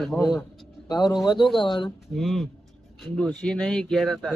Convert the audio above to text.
પાવ રોવા તો કરવાનું. ડોશી નહીં ઘેર હતા.